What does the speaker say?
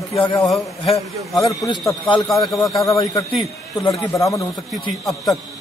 किया गया है। अगर पुलिस तत्काल कार्रवाई करती तो लड़की बरामद हो सकती थी अब तक।